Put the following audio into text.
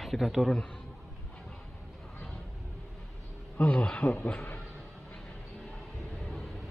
Kita turun. Allah Akbar.